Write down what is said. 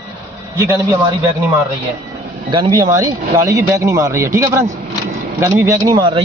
ये गन भी हमारी बैक नहीं मार रही है, गन भी हमारी गाड़ी की बैक नहीं मार रही है, ठीक है फ्रेंड्स, गन भी बैक नहीं मार रही।